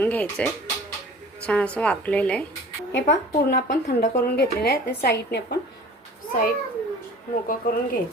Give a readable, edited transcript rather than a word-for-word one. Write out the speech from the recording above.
घ्यायचं आहे. छान असं वाफलेलं आहे. हे पहा, पूर्ण आपण थंड करून घेतलेलं आहे. ते साईडने आपण साईड मोकळं करून घ्यायचं.